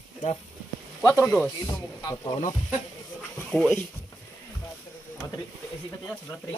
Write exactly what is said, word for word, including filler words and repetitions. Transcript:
Cuatro dos. Cuatro uno. Ko eh.